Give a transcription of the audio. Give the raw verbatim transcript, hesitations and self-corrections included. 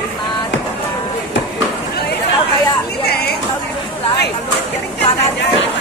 Lima. Kalau kayak tahun dulu lah, kalau lebaran.